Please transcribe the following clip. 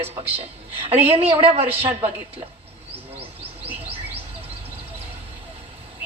पक्ष आहे आणि हे मी एवढ्या वर्षात बघितलं.